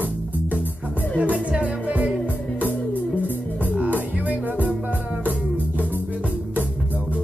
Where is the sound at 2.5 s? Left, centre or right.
Left.